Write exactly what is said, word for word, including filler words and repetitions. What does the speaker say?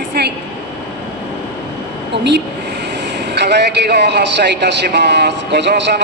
さい。おみ輝き号発車いたします。ご乗車の。